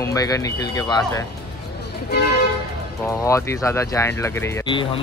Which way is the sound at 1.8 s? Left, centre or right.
Left.